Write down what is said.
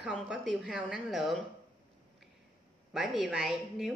Không có tiêu hao năng lượng. Bởi vì vậy, nếu